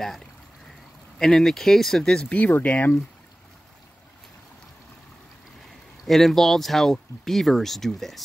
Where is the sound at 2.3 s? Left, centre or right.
Left.